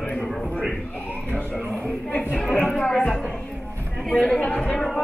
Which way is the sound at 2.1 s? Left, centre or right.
Left.